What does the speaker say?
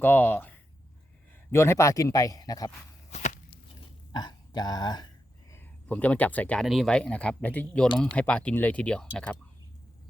ก็ โยนให้ปลากินไปนะครับ อ่ะ ผมจะมาจับใส่จานอันนี้ไว้นะครับ แล้วจะโยนลงให้ปลากินเลยทีเดียวนะครับ